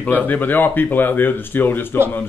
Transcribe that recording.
People out there, but there are people out there that still just don't understand.